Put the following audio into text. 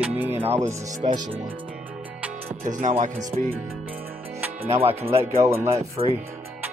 Me and I was the special one. 'Cause now I can speak. And now I can let go and let free.